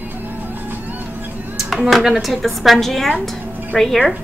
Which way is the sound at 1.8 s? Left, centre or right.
Centre.